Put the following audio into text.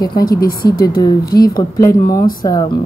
Quelqu'un qui décide de vivre pleinement sa,